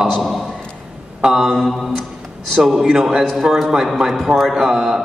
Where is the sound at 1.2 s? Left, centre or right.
Centre.